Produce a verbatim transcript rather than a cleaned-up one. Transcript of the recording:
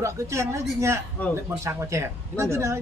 Bruă kơ čeng anai kơ ngă, lĕ ƀôn sang ƀu čeng. Anŭn kơ anai.